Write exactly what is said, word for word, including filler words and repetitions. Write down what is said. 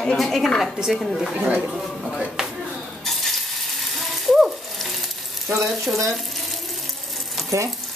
এখানে এখানে রাখতেছি, এখানে এখানে। Right. Okay. Show that, show that. Okay.